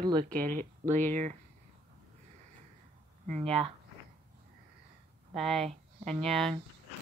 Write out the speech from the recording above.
Look at it later. Yeah. Bye. Annyeong.